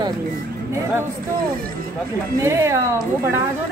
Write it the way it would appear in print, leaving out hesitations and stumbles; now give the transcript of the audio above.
मेरे दोस्तों, मेरे वो बढ़ा दो।